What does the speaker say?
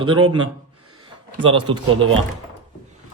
Гардеробна. Зараз тут кладова.